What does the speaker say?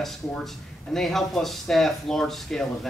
Escorts, and they help us staff large-scale events.